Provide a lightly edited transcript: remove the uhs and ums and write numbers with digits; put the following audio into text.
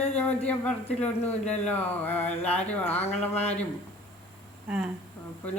ചോദ്യം പറച്ചിലൊന്നുമില്ലല്ലോ, എല്ലാവരും ആങ്ങളമാരും. പിന്നെ.